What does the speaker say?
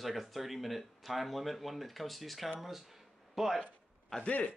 There's like a 30-minute time limit when it comes to these cameras, but I did it.